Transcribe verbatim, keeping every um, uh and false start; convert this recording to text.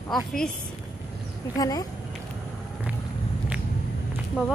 Office এখানে। বাবা।